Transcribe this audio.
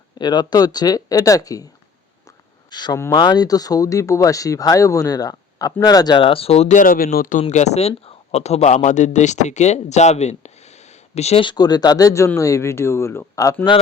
এর অর্থ হচ্ছে এটা কি। সম্মানিত সৌদি প্রবাসী ভাই বোনেরা, আপনারা যারা সৌদি আরবে নতুন গেছেন অথবা আমাদের দেশ থেকে যাবেন, বিশেষ করে তাদের জন্য এই ভিডিওগুলো। আপনারা।